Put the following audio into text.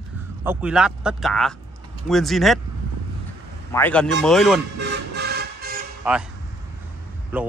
Ốc quy lát tất cả nguyên zin hết. Máy gần như mới luôn. Rồi. Lỗ.